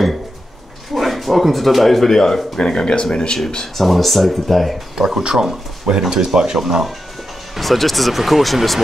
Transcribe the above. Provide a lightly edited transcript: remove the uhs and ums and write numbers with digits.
Welcome to today's video. We're going to go and get some inner tubes. Someone has saved the day. A guy called Trong. We're heading to his bike shop now. So just as a precaution this morning,